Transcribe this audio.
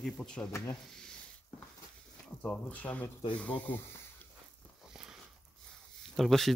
Potrzeby, nie? No co, wytrzemy tutaj z boku. Tak dosyć.